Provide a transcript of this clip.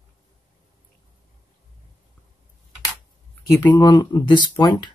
Keeping on this point,